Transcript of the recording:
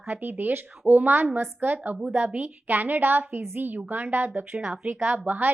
आखाती देश Oman, Muscat, Abu Dhabi, Canada, Fiji, Uganda, दक्षिण आफ्रिका,